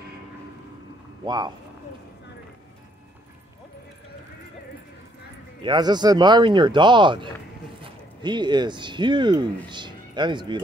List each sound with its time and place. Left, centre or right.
1.2 s speech: centre
5.6 s speech: centre